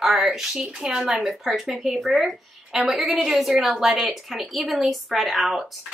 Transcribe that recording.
Our sheet pan lined with parchment paper. And what you're going to do is you're going to let it kind of evenly spread out.